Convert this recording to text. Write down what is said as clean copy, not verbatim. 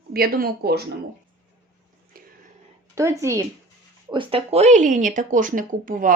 Я думаю, кожному. Тоді ось такої лінії також не купувала.